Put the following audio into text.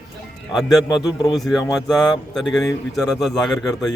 अध्यात्मातून प्रभू श्रीरामाचा त्या ठिकाणी विचाराचा जागर करता येईल.